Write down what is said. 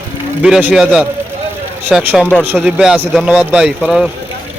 82,000। শেখ সম্রাট সজীব ভাই আছে, ধন্যবাদ ভাই।